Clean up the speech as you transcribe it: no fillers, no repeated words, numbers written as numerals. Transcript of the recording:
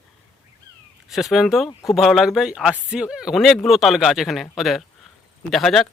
শেষ পর্যন্ত, খুব ভালো লাগবে। আসছি, অনেকগুলো তাল গাছ এখানে ওদের, দেখা যাক।